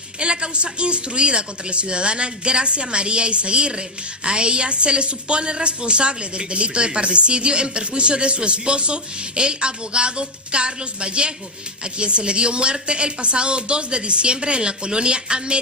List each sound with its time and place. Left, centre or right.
0.2 s a woman's voice: right